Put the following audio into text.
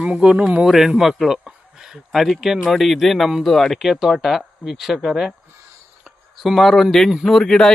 ನಮಗೂ ಮೂರು ಹೆಣ್ಮಕ್ಳು. ಅದಕ್ಕೆ ನೋಡಿ, ಇದೇ ನಮ್ಮದು ಅಡಿಕೆ ತೋಟ ವೀಕ್ಷಕರೇ. ಸುಮಾರು ಒಂದು 800 ಗಿಡ.